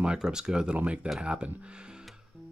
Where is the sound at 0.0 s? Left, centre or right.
Centre.